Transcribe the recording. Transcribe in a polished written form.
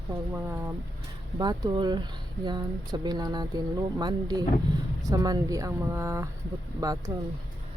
Pag mga bottle, yan, sabihin lang natin Monday, sa Monday ang mga bottle.